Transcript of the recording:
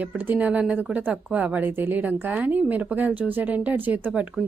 ఎప్పుడు తినాలన్నది కూడా తక్కువ వాడికి తెలియడం. కానీ మిరపకాయలు చూసాడంటే వాడి చేతితో పట్టుకుంటాడు.